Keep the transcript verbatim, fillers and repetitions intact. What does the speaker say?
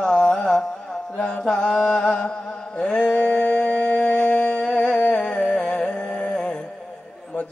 रहा है।